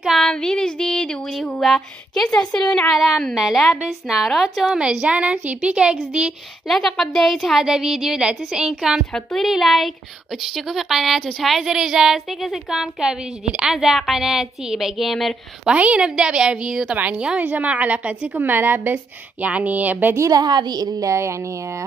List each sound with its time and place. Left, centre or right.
0.2 s a sound: centre
1.5 s a woman's voice: centre
2.9 s a woman's voice: centre
5.0 s a woman's voice: centre
6.7 s a woman's voice: centre
9.1 s a woman's voice: centre
15.6 s a woman's voice: centre
16.9 s a woman's voice: right
18.4 s a woman's voice: right
19.4 s a woman's voice: right
20.2 s a woman's voice: right